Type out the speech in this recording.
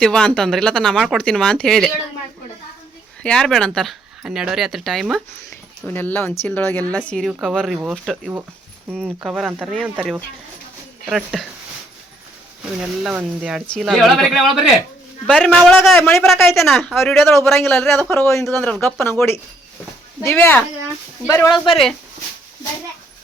ತಿವ್ವ ಅಂತಂದ್ರೆ ಇಲ್ಲ ನಾ ಮಾಡ್ಕೊಡ್ತೀನಿ ವಾ ಅಂತ ಹೇಳಿದೆ. ಯಾರು ಬೇಡ ಅಂತಾರೆ. 12:30 ಆತ್ರಿ ಟೈಮ್. ಇವನ್ನೆಲ್ಲ ಒಂದು ಚೀಲದೊಳಗೆಲ್ಲ ಸೀರೆ ಕವರ್ ಇವು ಅಷ್ಟು ಇವು. ಕವರ್ ಅಂತಾರೆ, ಅಂತಾರೆ ಇವು ರಟ್. ಇವನ್ನೆಲ್ಲ ಒಂದು ಎರಡು ಚೀಲ. ಬರ್ರಿ ಮಾ ಒಳಗ, ಮಳಿ ಬರಕಾಯ್ತೇನ. ಅವ್ರ ವಿಡಿಯೋದೊಳಗೆ ಬರಂಗಿಲ್ಲ ಅಲ್ರಿ, ಅದಕ್ಕೆ ಹೊರಗೆ ನಿಂತ್ಕೊಂಡ್ರ ಅವ್ರು ಗಪ್ಪ ನಂಗೋಡಿ. ದಿವ್ಯಾ, ಬರ್ರಿ ಒಳಗೆ ಬರ್ರಿ.